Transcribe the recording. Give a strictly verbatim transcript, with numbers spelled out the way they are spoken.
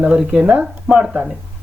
ಮನವರಿಕೆಯನ್ನ ಮಾಡ್ತಾನೆ.